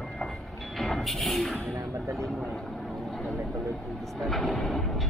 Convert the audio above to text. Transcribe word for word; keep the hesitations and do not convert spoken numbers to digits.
Minamadali mo eh. Tuloy-tuloy yung diskarte.